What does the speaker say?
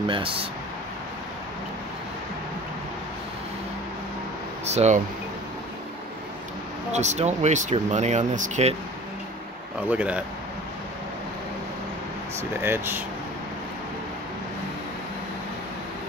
Mess. So just don't waste your money on this kit. Oh, look at that. See the edge?